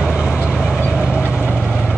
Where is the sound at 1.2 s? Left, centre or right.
Left.